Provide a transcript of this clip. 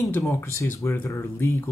Democracies where there are legal